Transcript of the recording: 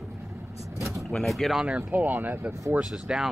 When they get on there and pull on it, the force is down.